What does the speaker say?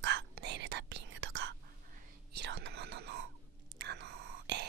ネイルタッピングとかいろんなものの。